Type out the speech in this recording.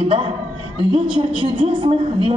Вечер чудесных.